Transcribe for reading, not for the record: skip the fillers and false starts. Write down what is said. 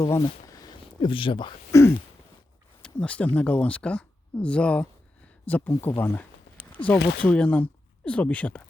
W drzewach. Następna gałązka zapąkowane. Zaowocuje nam i zrobi się tak.